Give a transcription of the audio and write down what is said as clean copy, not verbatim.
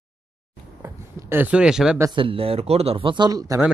Sorry يا شباب، بس ال recorder فصل. تمام.